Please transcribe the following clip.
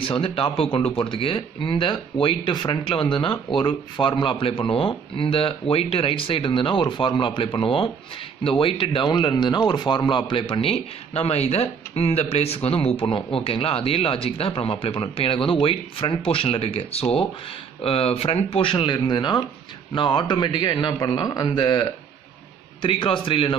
வந்து டாப்புக்கு கொண்டு போகிறதுக்கு இந்த ஒயிட்டு ஃப்ரண்ட்டில் வந்துன்னா ஒரு ஃபார்முலா அப்ளை பண்ணுவோம், இந்த white right side இருந்துன்னா ஒரு ஃபார்முலா அப்ளை பண்ணுவோம், இந்த ஒயிட்டு டவுனில் இருந்துன்னா ஒரு ஃபார்முலா அப்ளை பண்ணி நம்ம இதை இந்த பிளேஸுக்கு வந்து மூவ் பண்ணுவோம். ஓகேங்களா? அதே லாஜிக் தான் இப்போ நம்ம அப்ளை பண்ணுவோம். இப்போ எனக்கு வந்து ஒயிட் ஃப்ரண்ட் போர்ஷனில் இருக்குது. ஸோ ஃப்ரண்ட் போர்ஷனில் இருந்ததுன்னா நான் ஆட்டோமேட்டிக்காக என்ன பண்ணலாம், அந்த 3 × 3ல என்ன